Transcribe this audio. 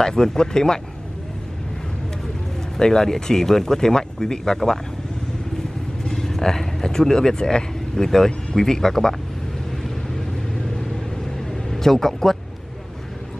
Tại vườn quất Thế Mạnh. Đây là địa chỉ vườn quất Thế Mạnh quý vị và các bạn. Chút nữa Việt sẽ gửi tới quý vị và các bạn. Châu cọng quất.